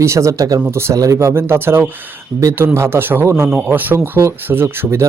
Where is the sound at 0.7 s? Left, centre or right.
Right.